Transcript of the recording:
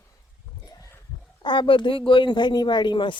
આ બધું ગોવિંદભાઈની વાડીમાં છે.